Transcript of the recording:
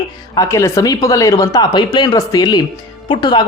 ಆಕೆಲ್ಲ ಸಮೀಪದಲ್ಲೇ ಇರುವಂತಹ ಪೈಪ್ಲೈನ್ ರಸ್ತೆಯಲ್ಲಿ ಪುಟ್ಟದಾಗ.